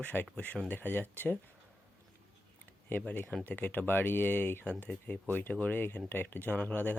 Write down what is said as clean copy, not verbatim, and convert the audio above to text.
Side position দেখা যাচ্ছে। এবার এখান থেকে এটা বাড়িয়ে এখান থেকে পইটা করে এখানটা একটা জানালা দেখা।